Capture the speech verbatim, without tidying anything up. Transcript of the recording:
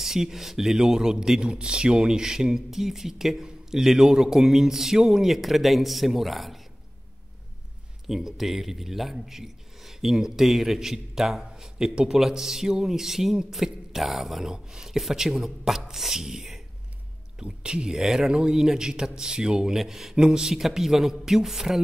Le loro deduzioni scientifiche, le loro convinzioni e credenze morali. Interi villaggi, intere città e popolazioni si infettavano e facevano pazzie. Tutti erano in agitazione, non si capivano più fra